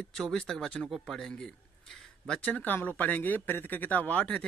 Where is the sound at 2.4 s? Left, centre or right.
Left.